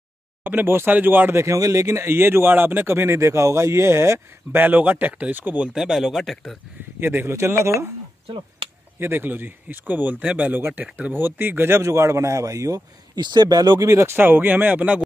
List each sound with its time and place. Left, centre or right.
0.4 s speech: right
1.3 s speech: right
4.6 s speech: right
5.7 s speech: centre
7.0 s speech: right
7.3 s speech: right
9.0 s speech: right
11.8 s speech: right
13.9 s speech: right